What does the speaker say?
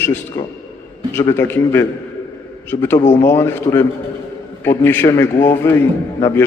Wszystko, żeby takim był. Żeby to był moment, w którym podniesiemy głowy i nabierzemy.